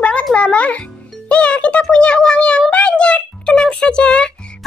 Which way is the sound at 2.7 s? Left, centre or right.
Centre.